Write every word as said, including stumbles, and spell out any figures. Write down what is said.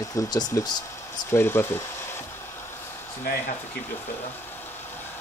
It will just look straight above it. So now you have to keep your foot there.